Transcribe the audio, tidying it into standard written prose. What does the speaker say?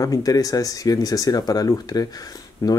Más me interesa es, si bien dice cera para lustre, no